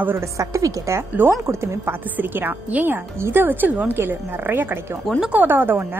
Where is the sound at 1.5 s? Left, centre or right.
Right.